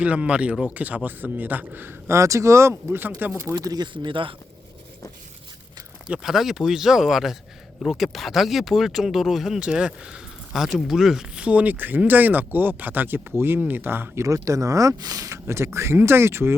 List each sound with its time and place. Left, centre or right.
0.0 s speech: right
2.0 s speech: right
3.5 s speech: right
6.2 s speech: centre
9.6 s speech: centre
11.4 s speech: right
14.3 s speech: right
15.4 s speech: right